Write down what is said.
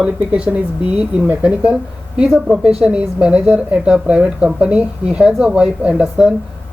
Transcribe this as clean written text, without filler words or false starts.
Qualification is BE in mechanical. His profession is manager at a private company. He has a wife and a son.